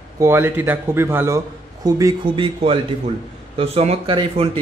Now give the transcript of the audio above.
কোয়ালিটিটা খুবই ভালো, খুবই খুবই কোয়ালিটিফুল। তো চমৎকার এই ফোনটি।